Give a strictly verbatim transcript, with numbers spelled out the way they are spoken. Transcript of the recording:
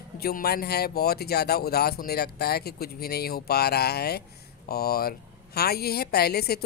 जो मन है बहुत ही ज़्यादा उदास होने लगता है कि कुछ भी नहीं हो पा रहा है। और हाँ, ये है पहले से तो।